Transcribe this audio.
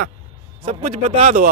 सब कुछ बता दो।